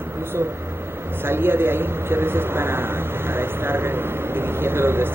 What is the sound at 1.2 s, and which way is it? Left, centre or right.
A man's voice, right.